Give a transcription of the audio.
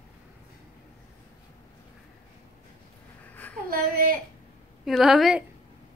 I love it. You love it?